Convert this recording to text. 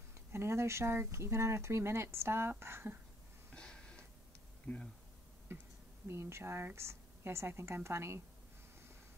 And another shark, even on a 3-minute stop. Yeah. Mean sharks. Yes, I think I'm funny.